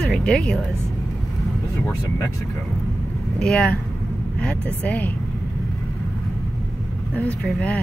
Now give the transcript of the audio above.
Is ridiculous. This is worse than Mexico. Yeah, I had to say. That was pretty bad.